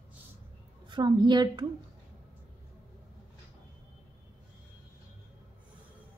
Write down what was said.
From here to.